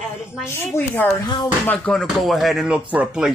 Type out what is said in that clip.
Sweetheart, how am I going to go ahead and look for a place?